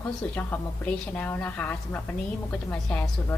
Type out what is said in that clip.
เข้าสู่ช่องของโมปรี Channel นะคะสำหรับวันนี้มุกก็จะมาแชร์สูตรร